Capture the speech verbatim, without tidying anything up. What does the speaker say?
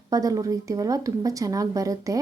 ತುಪ್ಪದಲ್ಲಿ ಹುರಿತೀವಲ್ವ, ತುಂಬ ಚೆನ್ನಾಗಿ ಬರುತ್ತೆ.